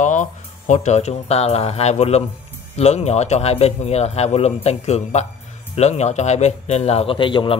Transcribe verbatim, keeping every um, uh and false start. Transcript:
Có hỗ trợ chúng ta là hai volume lớn nhỏ cho hai bên, có nghĩa là hai volume tăng cường bắt lớn nhỏ cho hai bên, nên là có thể dùng làm.